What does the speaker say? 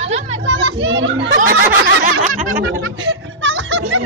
Sama sini.